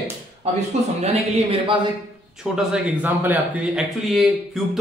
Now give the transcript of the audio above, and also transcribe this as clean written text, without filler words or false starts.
अब इसको समझाने के लिए मेरे पास एक छोटा सा एक एग्जांपल है आपके लिए। एक्चुअली ये क्यूब तो